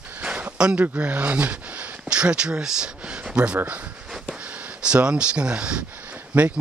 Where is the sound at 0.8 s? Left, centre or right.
Right.